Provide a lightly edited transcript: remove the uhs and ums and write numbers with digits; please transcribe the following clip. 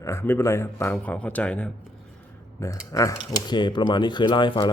อ่ะไม่เป็นไรครับตามความเข้าใจนะครับ นะอ่ะโอเค ประมาณนี้เคยเล่าให้ฟังแล้ว